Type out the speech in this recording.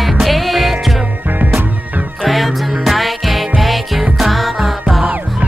It's true. Kryptonite can't make you come up off.